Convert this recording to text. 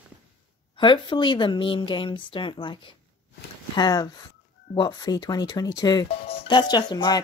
Hopefully the meme games don't, like, have WOTFE 2022. That's just in my